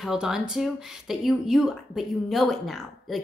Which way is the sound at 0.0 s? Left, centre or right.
Centre.